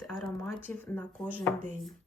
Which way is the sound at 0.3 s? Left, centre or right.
Centre.